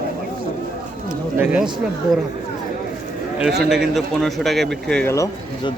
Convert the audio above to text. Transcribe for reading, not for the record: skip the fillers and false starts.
দেখেন এই রসুনটা কিন্তু 1500 টাকায় বিক্রি হয়ে গেল।